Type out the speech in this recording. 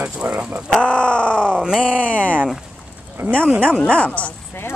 Oh, man. Num, num, num.